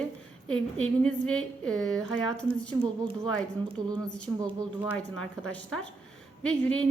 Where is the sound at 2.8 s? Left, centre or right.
Right.